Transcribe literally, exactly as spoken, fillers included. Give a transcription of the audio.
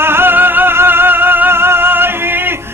Ay.